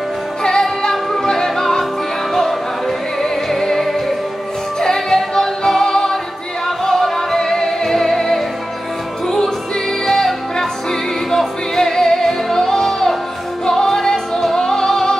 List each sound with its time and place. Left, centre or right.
0.4 s music: centre
3.4 s music: centre
10.0 s music: centre